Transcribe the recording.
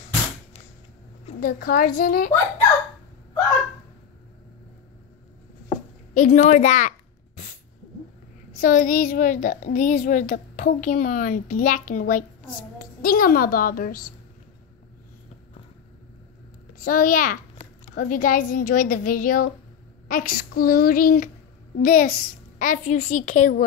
The cards in it. What the fuck? Ignore that. So these were the Pokemon Black and White thingamabobbers. So yeah, hope you guys enjoyed the video, excluding this FUCK word.